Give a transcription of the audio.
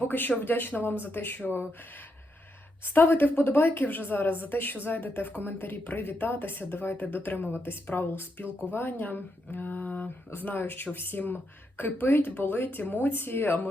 Поки що вдячна вам за те, що ставите вподобайки вже зараз, за те, що зайдете в коментарі привітатися. Давайте дотримуватись правил спілкування. Знаю, що всім кипить, болить емоції, а